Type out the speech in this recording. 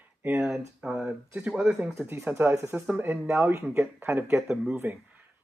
And just do other things to desensitize the system, and now you can get them moving.